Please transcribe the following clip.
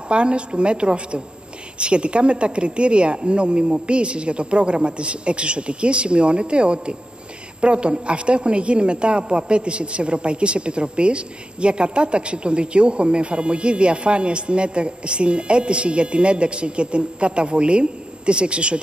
Δαπάνες του μέτρου αυτού. Σχετικά με τα κριτήρια νομιμοποίησης για το πρόγραμμα της εξισωτικής, σημειώνεται ότι πρώτον, αυτά έχουν γίνει μετά από απαίτηση της Ευρωπαϊκής Επιτροπής για κατάταξη των δικαιούχων με εφαρμογή διαφάνειας στην αίτηση για την ένταξη και την καταβολή της εξισωτικής.